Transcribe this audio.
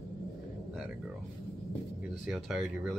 That a girl. You get to see how tired you really